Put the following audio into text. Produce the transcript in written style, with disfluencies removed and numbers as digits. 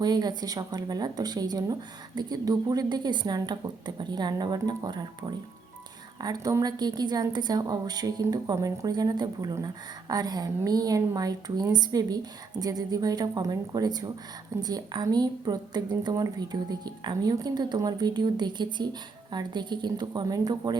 হয়ে গেছে সকালবেলা, তো সেই জন্য দেখি দুপুরের দিকে স্নানটা করতে পারি রান্নাবান্না করার পরে। আর তোমরা কে কী জানতে চাও অবশ্যই কিন্তু কমেন্ট করে জানাতে ভুলো না। আর হ্যাঁ, me and my twins baby যে দিদিভাইটা কমেন্ট করেছো যে আমি প্রত্যেক দিন তোমার ভিডিও দেখি, আমিও কিন্তু তোমার ভিডিও দেখেছি আর দেখে কিন্তু কমেন্টও করে।